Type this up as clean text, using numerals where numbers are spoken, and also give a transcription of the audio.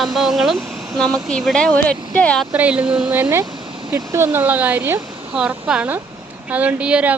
സംഭവങ്ങളും നമുക്കിവിടെ ഒരൊറ്റ യാത്രയിൽ നിന്ന് തന്നെ കിട്ടുമെന്നുള്ള കാര്യം ഉറപ്പാണ്. അതുകൊണ്ട് ഈ ഒരു